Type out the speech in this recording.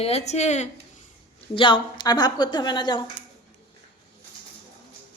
গেছে, যাও, আর ভাব করতে হবে না, যাও।